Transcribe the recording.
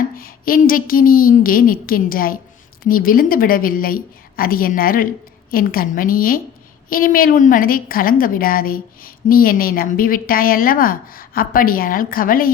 இன்றைக்கு நீ இங்கே நிற்கின்றாய். நீ விழுந்து விடவில்லை. அது என் அருள். என் கண்மணியே, இனிமேல் உன் மனதை கலங்க விடாதே. நீ என்னை நம்பிவிட்டாய் அல்லவா? அப்படியானால் கவலை.